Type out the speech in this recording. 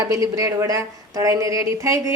Dabeli bread વડા તળાઈને ready થઈ ગયા.